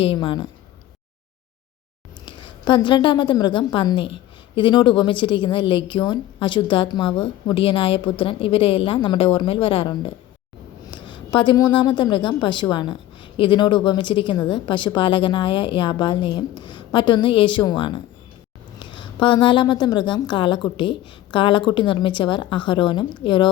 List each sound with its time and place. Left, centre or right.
0.0 s a woman's voice: centre
2.2 s a woman's voice: centre